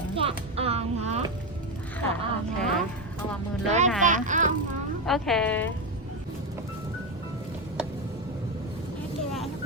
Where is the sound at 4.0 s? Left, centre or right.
Right.